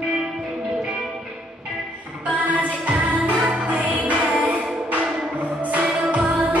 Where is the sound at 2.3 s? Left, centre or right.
Right.